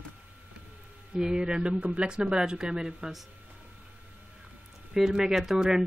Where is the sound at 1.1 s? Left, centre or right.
Centre.